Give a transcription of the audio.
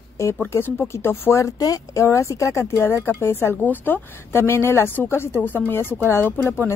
porque es un poquito fuerte. Ahora sí que la cantidad del café es al gusto. También el azúcar, si te gusta muy azucarado, pues le pones.